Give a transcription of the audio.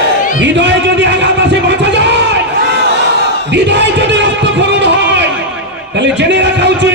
হৃদয়ে যদি আঘাত আসে বাঁচা যায়, হৃদয়ে যদি রক্তক্ষরণ হয় তাহলে জেনে রাখা উচিত।